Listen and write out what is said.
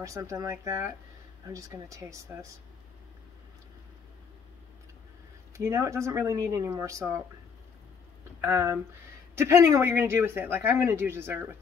Or something like that. I'm just going to taste this. You know, it doesn't really need any more salt. Depending on what you're going to do with it. Like, I'm going to do dessert with